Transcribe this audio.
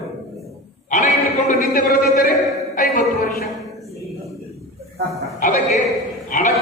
ಹಣ ಇಟ್ಟುಕೊಂಡು ನಿದ್ದೆ ಬರದಿದ್ದರೆ 50 ವರ್ಷ. ಅದಕ್ಕೆ ಹಣ.